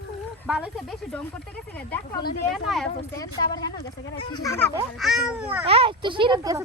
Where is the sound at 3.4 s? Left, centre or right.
Centre.